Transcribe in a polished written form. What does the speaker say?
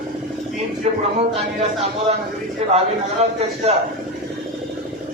टीमचे प्रमुख आणि या सांगोला नगरीचे भावी नगराध्यक्ष.